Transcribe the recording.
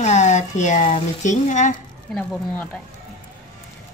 Thìa mì chính nữa. Cái là bột ngọt đấy.